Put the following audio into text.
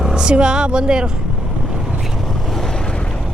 ಶಿವ ಬಂದೇ ಇರು.